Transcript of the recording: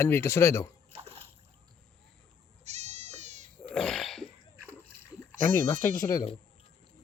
তানভীর, একটু সরাই দাও। তানভীর, মাছটা একটু সরাই দাও।